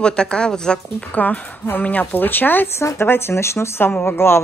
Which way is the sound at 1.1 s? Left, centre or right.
Left.